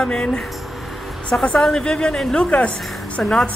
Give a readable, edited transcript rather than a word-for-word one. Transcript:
Amin sa kasal ni Vivian and Lucas sa Knott's.